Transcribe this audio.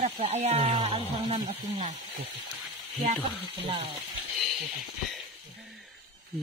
Aya, angsang nam aking la.